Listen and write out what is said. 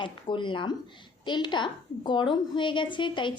Add করলাম। তেলটা গরম হয়ে গেছে, তাই।